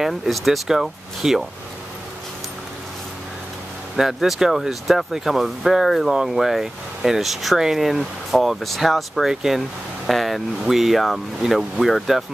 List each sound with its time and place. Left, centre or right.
0.0 s speech: centre
3.9 s speech: centre